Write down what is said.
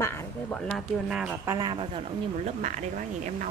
Mạ cái bọn Lationa và Pala bao giờ nó cũng như một lớp mạ đây các bác nhìn em lau.